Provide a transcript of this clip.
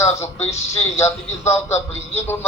Кажу, пиши, я тобі завтра приїду.